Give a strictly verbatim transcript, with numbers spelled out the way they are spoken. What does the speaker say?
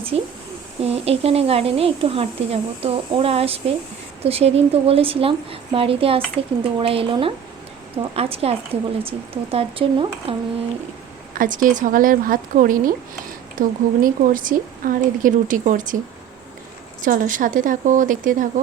এখানে গার্ডেনে একটু হাঁটতে যাব, তো ওরা আসবে। তো সেদিন তো বলেছিলাম বাড়িতে আসতে, কিন্তু ওরা এলো না, তো আজকে আসতে বলেছি। তো তার জন্য আমি আজকে সকালের ভাত করিনি, তো ঘুগনি করছি আর এদিকে রুটি করছি। চলো সাথে থাকো, দেখতে থাকো।